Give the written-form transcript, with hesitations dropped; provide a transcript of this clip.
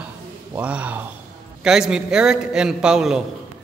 Wow. Guys, meet Eric and Paulo.